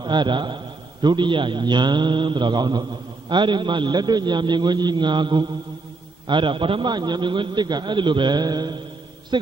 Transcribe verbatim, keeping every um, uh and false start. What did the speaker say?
အဲ့ဒါဒုတိယဉာဏ်တော်ကောင်းတို့။ အဲ့ဒီမှာလက်တွေ့ဉာဏ်မြင်ကွင်းကြီးငါးခု။ အဲ့ဒါပထမဉာဏ်မြင်ကွင်းတစ်ကအဲ့ဒီလိုပဲ။ စိတ်